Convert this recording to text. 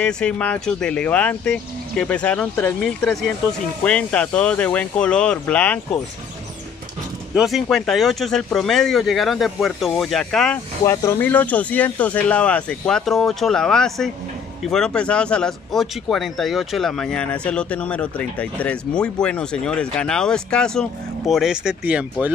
13 machos de levante que pesaron 3.350, todos de buen color, blancos. 2.58 es el promedio, llegaron de Puerto Boyacá, 4.800 es la base, 4.8 la base, y fueron pesados a las 8:48 de la mañana. Es el lote número 33. Muy bueno, señores, ganado escaso por este tiempo.